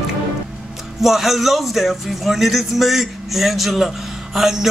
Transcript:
Well, hello there, everyone. It is me, Angela. I know.